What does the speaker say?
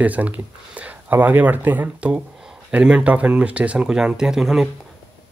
की। अब आगे बढ़ते हैं तो element of administration को जानते हैं। तो इन्होंने